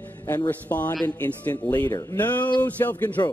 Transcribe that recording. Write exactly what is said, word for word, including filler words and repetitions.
And respond an instant later. No self-control.